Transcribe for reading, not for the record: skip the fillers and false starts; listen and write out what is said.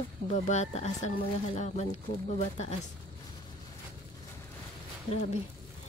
Babataas ang mga halaman ko. Babataas. Grabe.